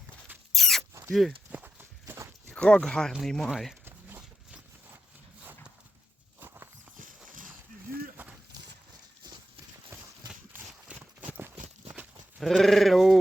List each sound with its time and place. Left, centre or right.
0.5 s mouse: centre
1.5 s clip-clop: right
2.5 s speech: centre
6.4 s walk: right
8.1 s horse: right
12.4 s speech: centre